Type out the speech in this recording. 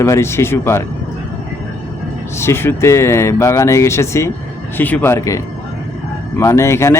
বাড়ির শিশু পার্ক, শিশুতে বাগানে এসেছি, শিশু পার্কে। মানে এখানে।